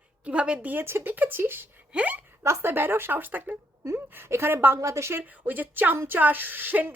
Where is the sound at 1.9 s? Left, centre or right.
Right.